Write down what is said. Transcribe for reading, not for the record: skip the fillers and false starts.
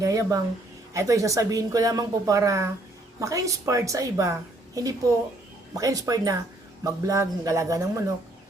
Yayabang. Ito ay sasabihin ko lamang po para maka-inspired sa iba. Hindi po maka-inspired na mag-vlog, mag-alaga ng manok.